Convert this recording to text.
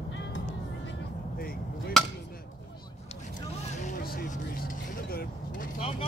Hey, away from the net, please. I don't want to see it grease. I know, but one.